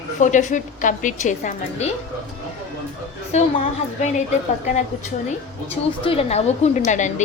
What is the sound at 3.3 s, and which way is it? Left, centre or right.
Speech, left.